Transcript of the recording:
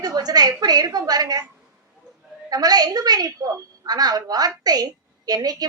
போச்சுன்னா எப்படி இருக்கும் பாருங்க. நம்மளாம் எங்க போய் நிற்போம்? ஆனா அவர் வார்த்தை என்னைக்கு.